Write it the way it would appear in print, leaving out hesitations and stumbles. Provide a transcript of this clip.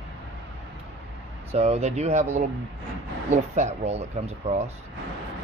So they do have a little fat roll that comes across.